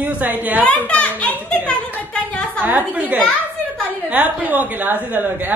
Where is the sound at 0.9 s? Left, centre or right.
Centre.